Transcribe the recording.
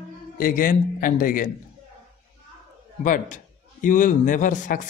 again and again, but you will never succeed.